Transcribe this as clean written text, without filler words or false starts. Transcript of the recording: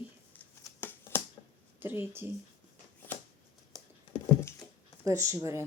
Третій. Перший варіант.